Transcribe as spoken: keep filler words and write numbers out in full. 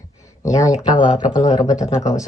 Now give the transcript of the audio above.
Я, як правило, пропоную робити однакову.